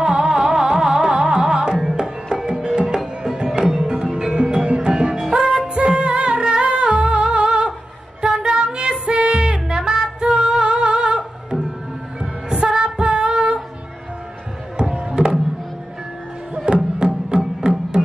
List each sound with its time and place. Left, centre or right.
0.0 s music: right
2.4 s music: right
6.6 s humming: right
8.2 s music: right
12.5 s music: centre
12.8 s music: right
14.8 s music: right
16.5 s music: right